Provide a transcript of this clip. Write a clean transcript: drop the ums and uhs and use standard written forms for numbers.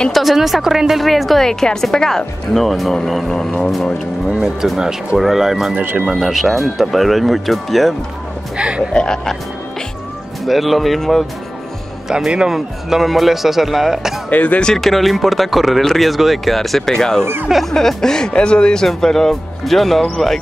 Entonces no está corriendo el riesgo de quedarse pegado. No, no, no, no, no, no, yo no me meto en las por la Semana Santa, pero hay mucho tiempo. Es lo mismo, a mí no me molesta hacer nada. Es decir, que no le importa correr el riesgo de quedarse pegado. Eso dicen, pero yo no.